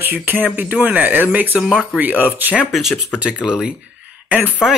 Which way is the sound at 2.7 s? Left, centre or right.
Centre.